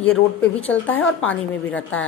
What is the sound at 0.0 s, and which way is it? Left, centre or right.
A woman's voice, centre.